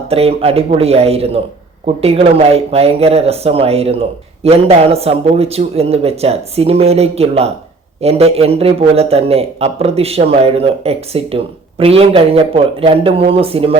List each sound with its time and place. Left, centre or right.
0.1 s a man's voice: right